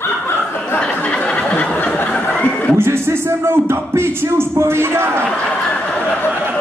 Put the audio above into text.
Můžeš si se mnou do píči už povídat?